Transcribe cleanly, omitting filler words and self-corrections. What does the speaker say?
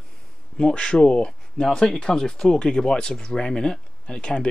Not sure. Now I think it comes with 4 gigabytes of RAM in it, and it can be